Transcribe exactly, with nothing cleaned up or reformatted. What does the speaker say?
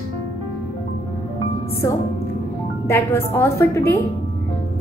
So that was all for today.